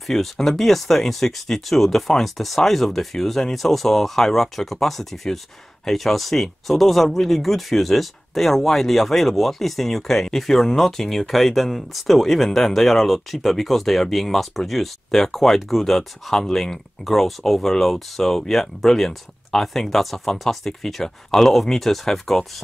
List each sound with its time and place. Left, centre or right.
0.0 s speech: centre